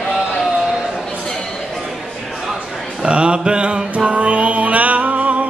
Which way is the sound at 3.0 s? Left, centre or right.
Right.